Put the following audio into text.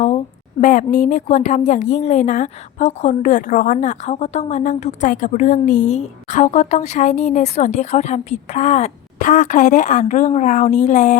แบบนี้ไม่ควรทำอย่างยิ่งเลยนะ เพราะคนเดือดร้อนน่ะเขาก็ต้องมานั่งทุกข์ใจกับเรื่องนี้ เขาก็ต้องใช้หนี้ในส่วนที่เขาทำผิดพลาด ถ้าใครได้อ่านเรื่องราวนี้แล้ว